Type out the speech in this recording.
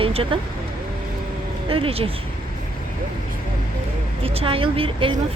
Da ölecek. Geçen yıl bir elma.